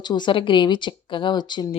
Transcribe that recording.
చూసారా, గ్రేవీ చిక్కగా వచ్చింది.